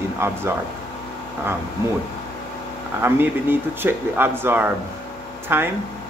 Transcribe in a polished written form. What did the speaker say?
In absorb mode. I maybe need to check the absorb time.